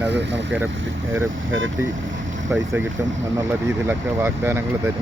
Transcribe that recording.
അത് നമുക്ക് ഇരട്ടി ഇരട്ടി പൈസ കിട്ടും എന്നുള്ള രീതിയിലൊക്കെ വാഗ്ദാനങ്ങൾ തരും.